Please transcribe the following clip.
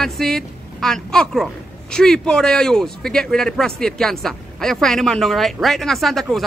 Seed and okra. 3 powder you use to get rid of the prostate cancer. And you find the man down right down at Santa Cruz.